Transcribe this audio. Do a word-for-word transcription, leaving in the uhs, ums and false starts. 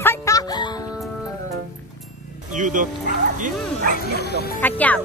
You the eat? Kikiam.